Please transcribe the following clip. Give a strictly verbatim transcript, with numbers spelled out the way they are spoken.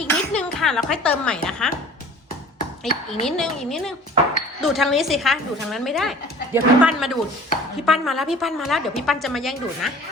อีกนิดนึงค่ะ เราค่อยเติมใหม่นะคะ อีกอีกนิดนึงอีกนิดนึง ดูดทางนี้สิคะ ดูดทางนั้นไม่ได้ เดี๋ยวพี่ปั้นมาดูด พี่ปั้นมาแล้วพี่ปั้นมาแล้ว เดี๋ยวพี่ปั้นจะมาแย่งดูดนะ